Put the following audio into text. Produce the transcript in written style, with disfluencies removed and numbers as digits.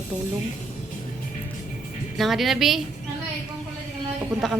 Tulog. Nangadi na, bi? Pupunta kami.